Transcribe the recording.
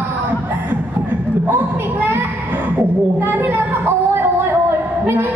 อุ้มอีกแล้ว โอ้โห การที่แล้วก็โอยโอยโอยไม่ได้